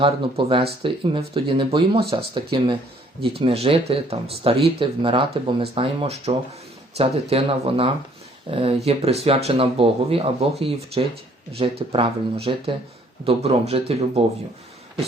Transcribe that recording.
Гарно повести, і ми тоді не боїмося з такими дітьми жити, там, старіти, вмирати, бо ми знаємо, що ця дитина, вона є присвячена Богові, а Бог її вчить жити правильно, жити добром, жити любов'ю. І